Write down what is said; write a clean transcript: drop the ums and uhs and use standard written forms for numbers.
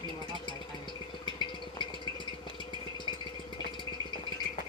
นี่มาครับสายไฟ